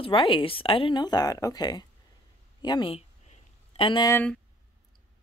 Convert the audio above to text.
Rice. I didn't know that. Okay. Yummy. And then